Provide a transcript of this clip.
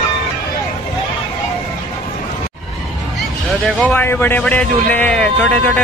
तो देखो भाई बड़े बड़े झूले, छोटे छोटे।